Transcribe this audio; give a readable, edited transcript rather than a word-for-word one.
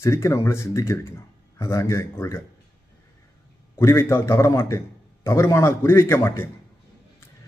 சிரிக்கிறவங்களை சிந்திக்க வைக்கணும். அதாங்க என் கொள்கை. குறிவைத்தால் தவற மாட்டேன், தவறுமானால் குறிவைக்க மாட்டேன்.